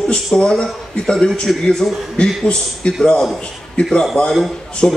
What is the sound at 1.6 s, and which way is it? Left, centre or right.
A man's voice, centre.